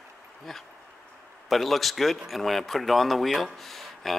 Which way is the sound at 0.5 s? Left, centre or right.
Centre.